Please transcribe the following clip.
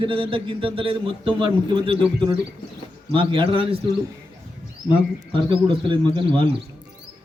చిన్నదంతా గింతంత లేదు, మొత్తం వాడు ముఖ్యమంత్రి దొబ్బుతున్నాడు, మాకు ఏడ రానిస్తుండు, మాకు పరక కూడా వస్తలేదు మాకని వాళ్ళు.